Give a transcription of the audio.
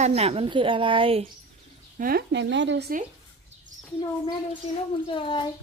น่ะมันคืออะไร ฮะไหนแม่ดูสิ พี่โนแม่ดูสิลูกมันคืออะไร